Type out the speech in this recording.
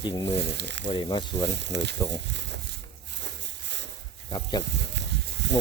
จริงมื้อนี้บ่ได้มาสวนโดยตรง กลับจาก